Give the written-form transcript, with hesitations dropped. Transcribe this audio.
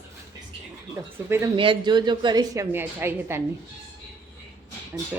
દક્ષુભાઈ તો મેચ જો જો કરીશ કે મેચ આવી છે તારની. અને.